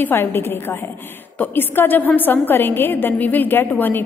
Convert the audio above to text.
Degree का है। तो इसका जब हम सम करेंगे then we will get 180।